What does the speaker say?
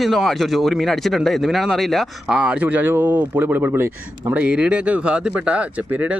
അടിച്ചു അടിച്ചു ഒരു മീൻ അടിച്ചിട്ടുണ്ട്. എന്ത് മീനാണെന്ന് അറിയില്ല. ആ അടിച്ചു പിടിച്ചു. അയ്യോ പൊളി പൊളി പൊളി പൊളി. നമ്മുടെ ഏരിയയുടെയൊക്കെ വിഭാഗത്തിൽപ്പെട്ട ചെപ്പേരിയുടെ.